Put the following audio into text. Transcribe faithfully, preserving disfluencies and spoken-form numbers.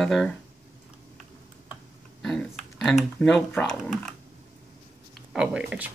Another, and, and no problem. Oh wait, I just